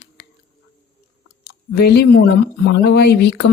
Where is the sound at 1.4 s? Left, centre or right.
Left.